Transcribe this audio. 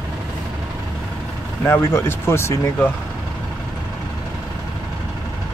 Now we got this pussy nigga.